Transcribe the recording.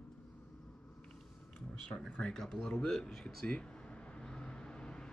We're starting to crank up a little bit, as you can see.